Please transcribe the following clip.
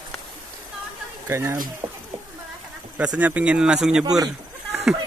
Kayaknya rasanya pingin langsung nyebur.